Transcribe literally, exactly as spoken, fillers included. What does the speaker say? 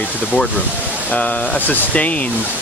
To the boardroom. Uh, a sustained